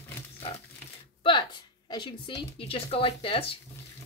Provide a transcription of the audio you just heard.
So, but as you can see, you just go like this.